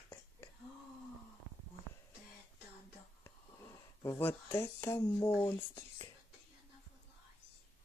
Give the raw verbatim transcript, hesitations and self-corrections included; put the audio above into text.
Вот это да! Вот это монстрик. Смотри, она вылазит.